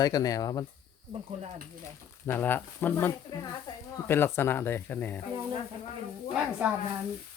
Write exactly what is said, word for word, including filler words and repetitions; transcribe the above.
กันแน่วะมัน มันคนละอันอยู่เลย นั่นละมันมันมันเป็นลักษณะใดกันแน่ แนวนึงมันเป็น ร่างศาสตร์นั้น